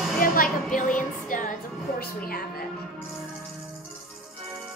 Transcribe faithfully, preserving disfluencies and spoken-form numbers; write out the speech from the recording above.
We have like a billion studs. Of course we have it.